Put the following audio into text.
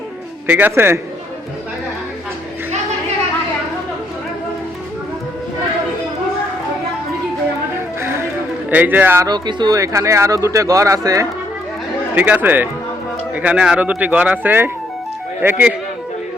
ঠিক আছে। এই যে আরো কিছু, এখানে আরো দুটো ঘর আছে, ঠিক আছে, এখানে আরো দুটি ঘর আছে। একই।